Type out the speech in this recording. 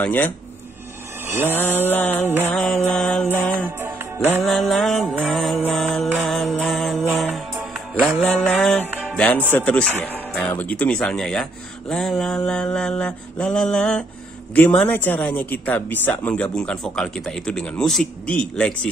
La la la la la la la la la la la la la la la la dan seterusnya. Nah, begitu misalnya ya. La la la la la la la la. Gimana caranya kita bisa menggabungkan vokal kita itu dengan musik di Lexi?